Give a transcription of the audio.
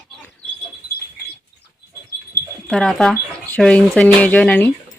तर आता शेळींचं नियोजन आणि.